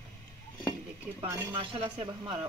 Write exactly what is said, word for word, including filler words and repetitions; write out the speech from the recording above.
ये देखिए पानी माशाल्लाह से अब हमारा।